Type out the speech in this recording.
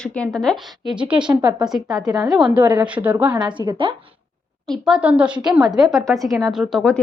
ವರ್ಷಕ್ಕೆ ಅಂತಂದರೆ ಎಜುಕೇಷನ್ ಪರ್ಪಸಿಗೆ ತಾತೀರ ಅಂದರೆ 1.5 ಲಕ್ಷದವರೆಗೂ ಹಣ ಸಿಗುತ್ತೆ. 21 ವರ್ಷಕ್ಕೆ ಮದುವೆ ಪರ್ಪಸಿಗೆ ಏನಾದರೂ ತೊಗೋತೀರ.